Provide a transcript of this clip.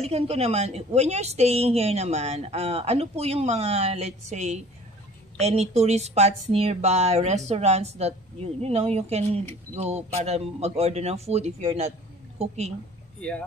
Balikan ko naman, when you're staying here naman, ano po yung mga, let's say, any tourist spots nearby, restaurants that you can go para mag-order ng food if you're not cooking? Yeah.